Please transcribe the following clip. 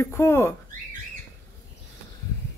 Ко.